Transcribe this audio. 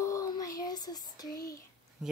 Oh, my hair is so straight.